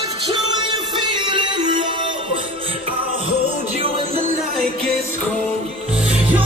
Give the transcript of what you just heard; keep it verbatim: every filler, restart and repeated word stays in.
You when you're feeling low, I'll hold you when the night gets cold.